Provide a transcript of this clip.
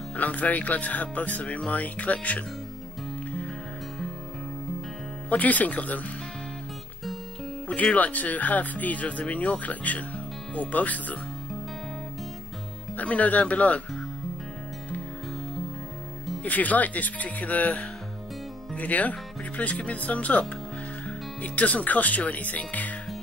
And I'm very glad to have both of them in my collection. What do you think of them? Would you like to have either of them in your collection? Or both of them? Let me know down below. If you've liked this particular video, would you please give me the thumbs up? It doesn't cost you anything.